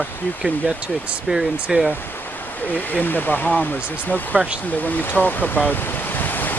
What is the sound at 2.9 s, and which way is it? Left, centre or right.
Speech, left.